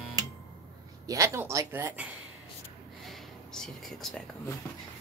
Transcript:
Yeah, I don't like that. Let's see if it kicks back on.